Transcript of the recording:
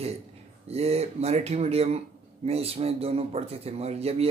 ये मराठी मीडियम में इसमें दोनों पढ़ते थे, मगर जब ये।